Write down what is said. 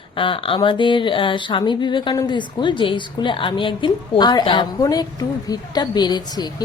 আমাদের স্বামী বিবেকানন্দ স্কুল, যে স্কুলে আমি একদিন পড়তাম। আর এখন একটু ভিড়টা বেড়েছে।